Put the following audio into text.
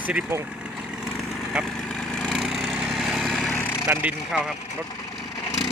สิริพงศ์ ครับ ดันดินเข้าครับรถ